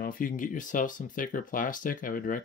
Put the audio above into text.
Now, if you can get yourself some thicker plastic, I would recommend.